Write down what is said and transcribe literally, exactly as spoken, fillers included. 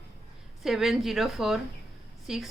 Seven zero four six.